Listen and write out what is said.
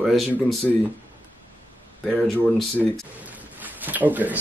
As you can see, the Air Jordan 6. Okay,